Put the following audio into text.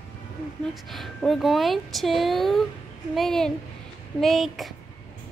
Next, we're going to make.